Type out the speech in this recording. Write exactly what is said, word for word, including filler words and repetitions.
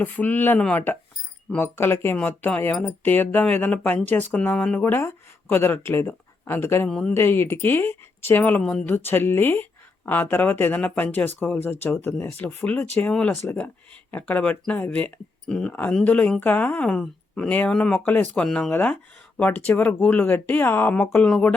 Full అనమాట. మొక్కలకి మొత్తం ఏమైనా తీద్దాం, ఏదైనా పని చేసుకుందామని కూడా కుదరట్లేదు. అందుకని ముందే వీటికి చీమల ముందు చల్లి ఆ తర్వాత ఏదైనా పని చేసుకోవాల్సి వచ్చి అవుతుంది. అసలు ఫుల్ చీమలు, అసలుగా ఎక్కడ పట్టినా అవే. అందులో ఇంకా ఏమన్నా మొక్కలు వేసుకున్నాం కదా, వాటి చివర గూళ్ళు కట్టి ఆ మొక్కలను కూడా.